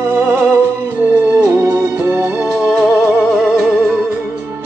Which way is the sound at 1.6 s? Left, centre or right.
Right.